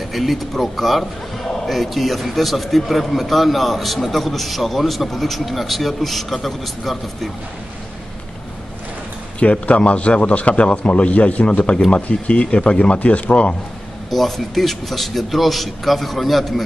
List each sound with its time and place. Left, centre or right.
0.1 s a man's voice: centre
9.4 s a man's voice: left
14.1 s a man's voice: centre